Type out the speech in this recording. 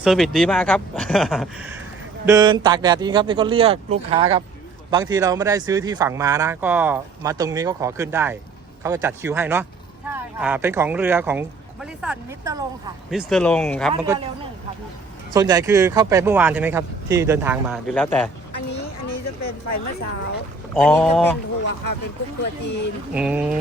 Service ดีมากครับ เดินตากแดดนี้ครับนี่ก็เรียกลูกค้าครับ บางทีเราไม่ได้ซื้อที่ฝั่งมานะ ก็มาตรงนี้ก็ขอขึ้นได้ เขาก็จัดคิวให้เนาะ ใช่ค่ะ เป็นของเรือของ บริษัทมิสเตอร์ลงค่ะ มิสเตอร์ลงครับมันก็ เรือเร็วหนึ่งค่ะพี่ ส่วนใหญ่คือเข้าไปเมื่อวานใช่ไหมครับ ที่เดินทางมาหรือแล้วแต่ อันนี้จะเป็นไปเมื่อเช้า อ๋อ อันนี้จะเป็นทัวร์ค่ะ เป็นกรุ๊ปทัวร์จีน อื